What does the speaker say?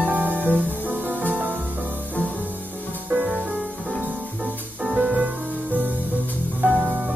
(no speech)